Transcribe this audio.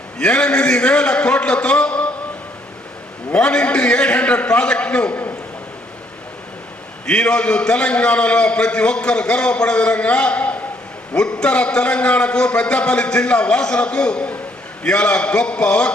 8,000 కోట్లతో 1x800 ప్రాజెక్టును ఈరోజు తెలంగాణలో ప్రతి ఒక్కరు గర్వపడే విధంగా ఉత్తర తెలంగాణకు, పెద్దపల్లి జిల్లా వాసులకు ఇలా గొప్ప.